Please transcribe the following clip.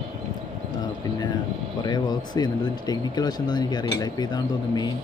പിന്നെ കുറേ വർക്ക്സ് ചെയ്യുന്നുണ്ട്. ഇതിന്റെ ടെക്നിക്കൽ വശം എന്താണെന്ന് എനിക്കറിയില്ല. ഇപ്പോൾ ഇതാണ് തോന്നുന്നു മെയിൻ.